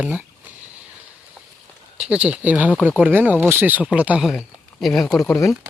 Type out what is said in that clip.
না, ঠিক আছে? এইভাবে করে করবেন, অবশ্যই সফলতা হবেন। এইভাবে করে করবেন।